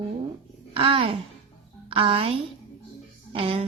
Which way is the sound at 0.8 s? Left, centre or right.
Right.